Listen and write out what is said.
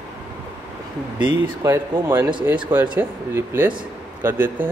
D square को minus ए square से replace कर देते हैं।